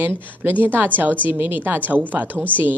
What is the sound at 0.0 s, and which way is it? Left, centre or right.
Speech, right.